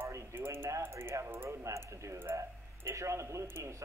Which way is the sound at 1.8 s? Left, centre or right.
Right.